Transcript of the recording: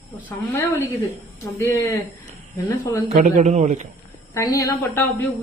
செம்மையா வலிக்குது. அப்படியே என்ன சொல்லுன்னு கடுகடுன்னு வலிக்கும். தண்ணியெல்லாம் பட்டா அப்படியே.